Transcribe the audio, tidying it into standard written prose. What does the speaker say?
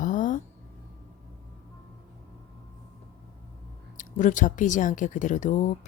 무릎 접히지 않게 그대로 높이.